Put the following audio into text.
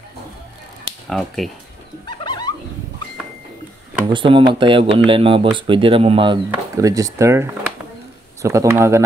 Okay. Kung gusto mo magtaya og online mga boss, pwede ra mo mag-register. So katong mga